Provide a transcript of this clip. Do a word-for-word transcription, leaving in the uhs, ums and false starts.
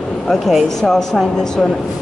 Okay, so I'll sign this one.